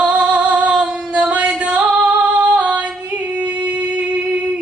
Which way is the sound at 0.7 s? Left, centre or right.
Right.